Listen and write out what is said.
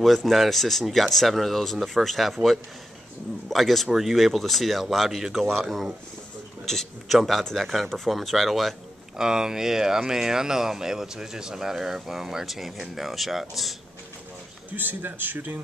With 9 assists, and you got 7 of those in the first half, what, I guess, were you able to see that allowed you to go out and just jump out to that kind of performance right away? Yeah, I mean, I know I'm able to. It's just a matter of our team hitting down shots. Do you see that shooting?